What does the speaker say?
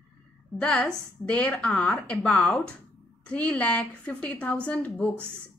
Thus, there are about 3,50,000 books.